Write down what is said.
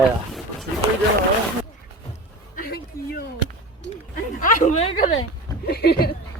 아, 왜 그래?